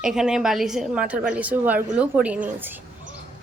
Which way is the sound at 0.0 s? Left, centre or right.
Centre.